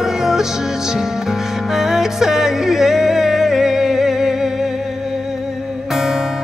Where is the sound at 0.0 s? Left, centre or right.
Centre.